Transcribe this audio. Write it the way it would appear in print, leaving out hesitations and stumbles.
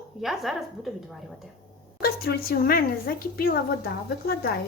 Я зараз буду відварювати. У кастрюльці в мене закипіла вода, викладаю.